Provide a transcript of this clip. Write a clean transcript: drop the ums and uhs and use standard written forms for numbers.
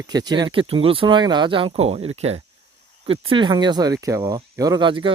이렇게 진행, 이렇게 둥글스러하게 나가지 않고 이렇게 끝을 향해서 이렇게 여러 가지가.